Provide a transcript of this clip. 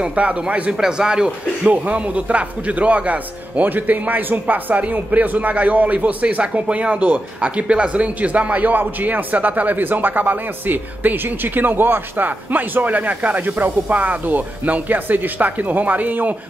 Mais um empresário no ramo do tráfico de drogas, onde tem mais um passarinho preso na gaiola e vocês acompanhando aqui pelas lentes da maior audiência da televisão bacabalense. Tem gente que não gosta, mas olha a minha cara de preocupado. Não quer ser destaque no Romarinho?